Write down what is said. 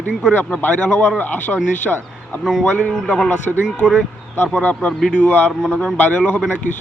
Setting করে আপনার viral হওয়ার আশা নেশা, আপনার মোবাইলের উল্টাপাল্টা সেটিং করে তারপরে আপনার ভিডিও আর মনে করেন ভাইরালও হবে না, কিছু।